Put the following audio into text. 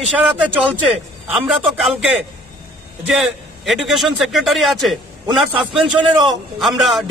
ইশারাতে চলছে। আমরা তো কালকে যে এডুকেশন সেক্রেটারি আছে ওনার সাসপেনশনেরও আমরা।